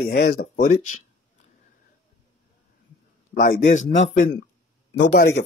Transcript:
Has the footage. Like, there's nothing nobody can.